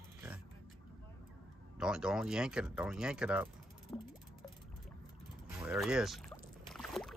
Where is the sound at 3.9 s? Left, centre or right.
Centre.